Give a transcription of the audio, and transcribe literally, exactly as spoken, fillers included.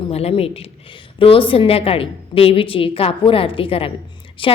तुम्हाला मिळतील. रोज संध्याकाळी देवीची कापूर आरती करावी.